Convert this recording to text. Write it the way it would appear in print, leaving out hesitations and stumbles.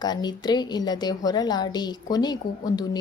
ನಿದ್ರೆ ಇಲ್ಲದೆ ಹೊರಳಾಡಿ ಕೊನೆಗೂ ಒಂದು.